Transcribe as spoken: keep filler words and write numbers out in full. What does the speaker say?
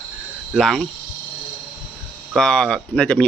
หลัง ก็น่าจะมี